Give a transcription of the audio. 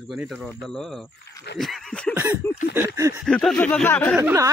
కొని ఇటు రోడ్లలో.